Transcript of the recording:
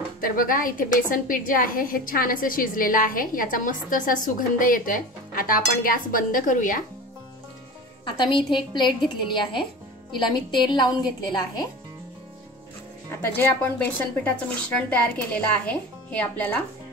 तर बघा, इथे बेसन पीठ जे आहे हे छान असं शिजलेलं आहे, याचा मस्त असा सुगंध येतोय. आता आपण गॅस बंद करूया. आता मी इथे एक प्लेट घेतलेली आहे, हिला मी तेल लावून घेतलेलं आहे. आता जे आपण बेसन पिठाचं मिश्रण तयार केलेलं आहे हे आपल्याला